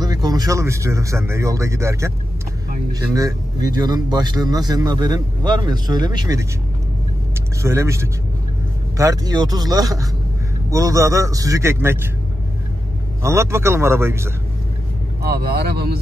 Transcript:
Bir konuşalım istiyorum seninle yolda giderken. Hangisi? Şimdi videonun başlığından senin haberin var mı? Söylemiş miydik? Söylemiştik. Pert i30'la Uludağ'da sucuk ekmek. Anlat bakalım arabayı bize. Abi arabamız